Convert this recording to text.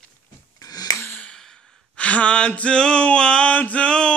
I do.